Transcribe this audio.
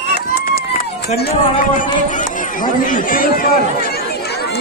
कन्यावाड़ा versus भरही पुरुष।